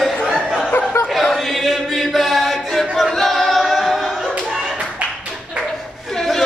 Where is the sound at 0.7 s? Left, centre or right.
Left.